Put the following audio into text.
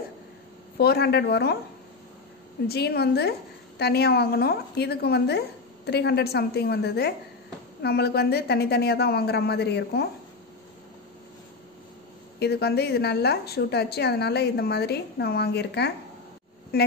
400 வரும். ஜீன் வந்து தனியாக வாங்கணும். இதுக்கு வந்து 300 சம்திங் வந்தது. நம்மளுக்கு வந்து தனித்தனியாக தான் வாங்குற மாதிரி இருக்கும். இதுக்கு வந்து இது நல்லா ஷூட் ஆச்சு, அதனால் இந்த மாதிரி நான் வாங்கியிருக்கேன்.